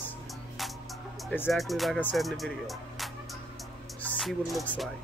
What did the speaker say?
Exactly like I said in the video. See what it looks like.